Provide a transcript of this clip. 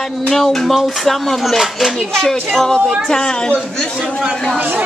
I know most some of them that's in the church all the time.